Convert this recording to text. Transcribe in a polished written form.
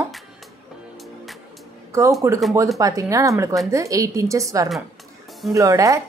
Curve கொடுக்கும்போது பார்த்தீங்கன்னா நம்மளுக்கு வந்து 8 இன்ச்சஸ் வரணும். உங்களோட